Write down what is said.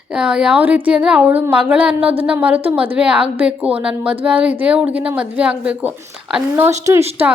ಯಾವ ರೀತಿ ಅಂದರೆ ಅವಳು ಮಗಳು ಅನ್ನೋದನ್ನು ಮರೆತು ಮದುವೆ ಆಗಬೇಕು, ನಾನು ಮದುವೆ ಆದರೆ ಇದೇ ಹುಡುಗಿನ ಮದುವೆ ಆಗಬೇಕು ಅನ್ನೋಷ್ಟು ಇಷ್ಟ.